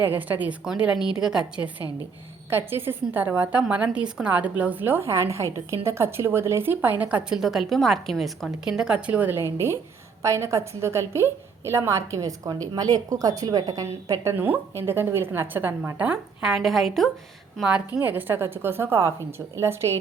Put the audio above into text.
Extra తీసుకోండి. ఇలా నీట్గా కట్ చేసేయండి. కట్ చేసేసిన తర్వాత మనం తీసుకున్న ఆది బ్లౌజ్లో హ్యాండ్ హైట్ కింద ఖర్చులు వదిలేసి పైన ఖర్చులతో కలిపి మార్కింగ్ వేసుకోండి. కింద ఖర్చులు వదిలేయండి, పైన ఖర్చులతో కలిపి ఇలా మార్కింగ్ వేసుకోండి. మళ్ళీ ఎక్కువ ఖర్చులు పెట్టను, ఎందుకంటే వీళ్ళకి నచ్చదనమాట. Hand height marking extra ఖర్చు కోసం ఒక హాఫ్ ఇంచు ఇలా స్ట్రైట్.